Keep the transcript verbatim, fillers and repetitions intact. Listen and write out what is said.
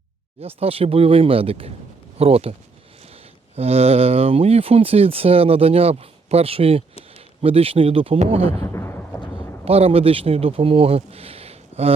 Я старший бойовий медик роти. Е, мої функції — це надання першої медичної допомоги, парамедичної допомоги.